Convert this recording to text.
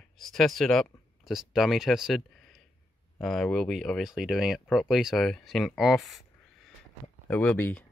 Just test it up, just dummy tested. I will be obviously doing it properly, so it's in off. It will be